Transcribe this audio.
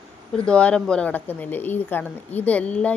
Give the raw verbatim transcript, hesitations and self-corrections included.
ഒരു ദ്വാരം പോലെ കിടക്കുന്നില്ലേ ഈ കാണുന്ന ഇതെല്ലാം.